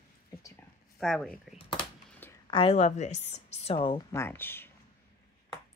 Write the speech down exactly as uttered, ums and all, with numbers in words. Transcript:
Good to know. Glad we agree. I love this so much.